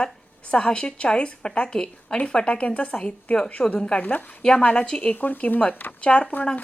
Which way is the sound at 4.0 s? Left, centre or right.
Left.